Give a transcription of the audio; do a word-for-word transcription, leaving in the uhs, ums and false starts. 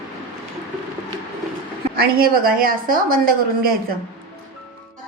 आणि हे बघा, हे असं बंद करून घ्यायचं.